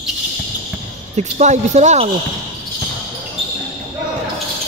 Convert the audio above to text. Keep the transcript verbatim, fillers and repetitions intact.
six five, isa lang.